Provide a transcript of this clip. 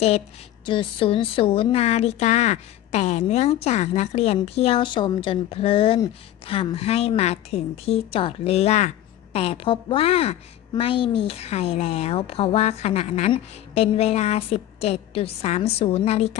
17.00 นาฬิกา แต่เนื่องจากนักเรียนเที่ยวชมจนเพลินทำให้มาถึงที่จอดเรือ แต่พบว่าไม่มีใครแล้ว เพราะว่าขณะนั้นเป็นเวลา 17.30 นาฬิกา